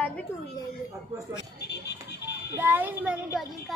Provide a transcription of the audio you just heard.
भी टूट जाएंगे। गाइस, मैंने डॉजी का।